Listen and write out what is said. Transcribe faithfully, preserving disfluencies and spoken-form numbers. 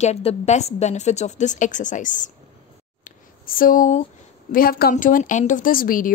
Get the best benefits of this exercise. So we have come to an end of this video.